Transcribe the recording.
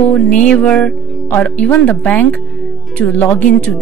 Naver, or even the bank to log into.